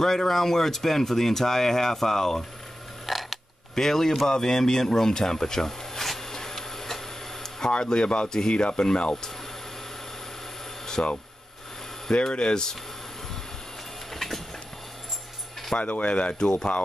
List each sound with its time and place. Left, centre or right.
0.0 s speech: centre
3.1 s a sound: centre
3.7 s speech: centre
7.8 s speech: left
11.0 s speech: left
14.1 s a sound: centre
15.8 s speech: left
16.3 s speech: left